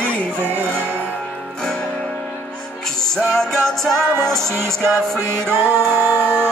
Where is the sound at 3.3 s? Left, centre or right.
Centre.